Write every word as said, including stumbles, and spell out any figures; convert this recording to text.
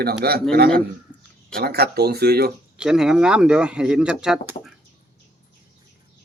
พี่น้องเด้อกำลังกำลังคัดตัวหนังสืออยู่ เขียนให้งามๆเดี๋ยวให้เห็นชัดๆ